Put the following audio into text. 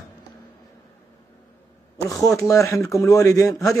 الخوت الله يرحم لكم الوالدين. هذه.